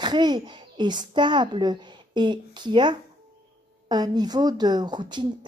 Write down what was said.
Et stable et qui a un niveau de routine.